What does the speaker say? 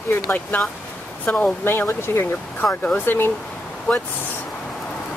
You're like not some old man. Look at you here and your car goes. I mean, what's...